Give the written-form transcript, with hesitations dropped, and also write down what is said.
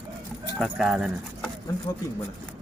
ปากกานั่นน่ะ มันพอปิ้งบ่ล่ะ